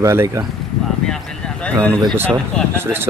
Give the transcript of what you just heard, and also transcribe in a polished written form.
बालिका रहनुभएको छ। श्रेष्ठ।